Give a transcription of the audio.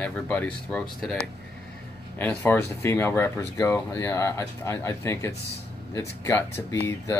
Everybody's throats today. And as far as the female rappers go, yeah, I think it's got to be the